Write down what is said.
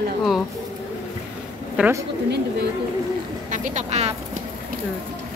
Oh. Terus? Kudune duwe itu. Tapi top up.